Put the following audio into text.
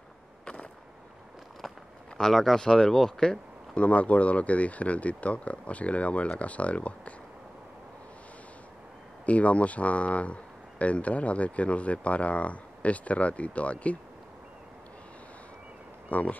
A la casa del bosque. No me acuerdo lo que dije en el TikTok, así que le voy a poner la casa del bosque. Y vamos a entrar a ver qué nos depara este ratito aquí. Vamos.